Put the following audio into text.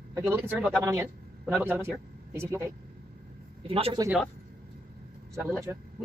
I'd be a little bit concerned about that one on the end, but not about these other ones here. They seem to be okay. If you're not sure if it's going to get off, just grab a little extra.